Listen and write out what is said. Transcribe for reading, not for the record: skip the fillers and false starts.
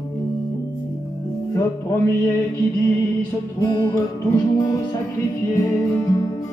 Le premier qui dit se trouve toujours sacrifié.